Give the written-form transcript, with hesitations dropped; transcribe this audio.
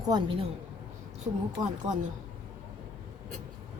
ก้อนพี่น้อง ซุปหมูก้อนก้อนหนึ่ง